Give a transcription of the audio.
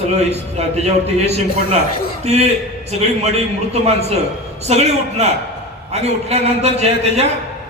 सगळं त्याच्यावरती हे शिंपडणार, ती सगळी मडी मृत माणसं सगळी उठणार आणि उठल्यानंतर ज्या त्याच्या.